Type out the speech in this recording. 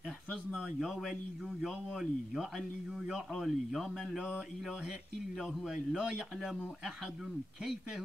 احفظنا يا ولي يا والي يا علي يا عالي يا من لا إله إلا هو لا يعلم أحد كيف.